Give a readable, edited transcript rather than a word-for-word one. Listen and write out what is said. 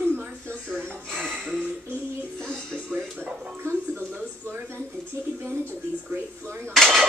Marfil ceramic tile for only 88 cents per square foot. Come to the Lowe's floor event and take advantage of these great flooring offers.